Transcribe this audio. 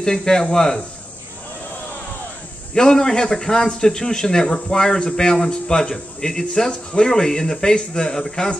Think that was? Illinois has a constitution that requires a balanced budget. It says clearly in the face of the Constitution.